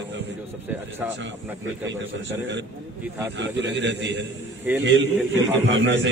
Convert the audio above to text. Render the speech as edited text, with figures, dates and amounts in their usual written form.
कि जो सबसे अच्छा अपना खेल का प्रदर्शन करें। जीत हार तो लगी रहती है, खेल की भावना से।